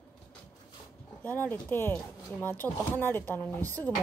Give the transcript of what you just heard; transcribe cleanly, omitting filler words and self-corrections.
やられて、今ちょっと離れたのにすぐ。